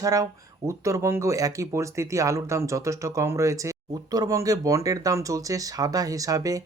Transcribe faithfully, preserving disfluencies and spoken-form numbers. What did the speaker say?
এছাড়াও উত্তরবঙ্গেও একই পরিস্থিতি, আলুর দাম যথেষ্ট কম রয়েছে। উত্তরবঙ্গে বন্ডের দাম চলছে সাদা হিসাবে।